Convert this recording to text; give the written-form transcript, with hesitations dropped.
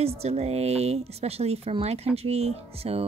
Delay, especially for my country. So.